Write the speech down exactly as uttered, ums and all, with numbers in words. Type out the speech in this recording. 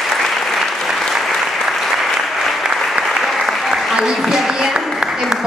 Alicia Díaz en